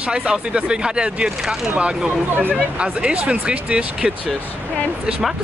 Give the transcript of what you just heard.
Scheiße aussieht, deswegen hat er dir einen Krankenwagen gerufen. Also ich find's richtig kitschig. Ich mag das.